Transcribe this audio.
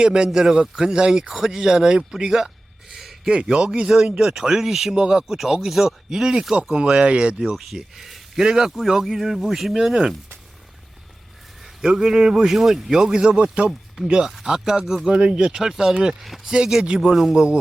만들어가 근상이 커지잖아요, 뿌리가. 여기서 이제 절리 심어 갖고 저기서 일리 꺾은 거야, 얘도 역시. 그래갖고 여기를 보시면 여기서부터 이제 아까 그거는 이제 철사를 세게 집어넣은 거고.